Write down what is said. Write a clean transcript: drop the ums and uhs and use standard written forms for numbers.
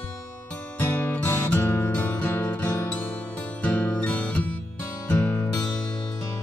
(no speech)